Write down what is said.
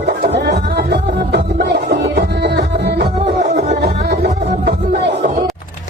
రాను బొంబాయికి రాను, రాను బొంబాయికి.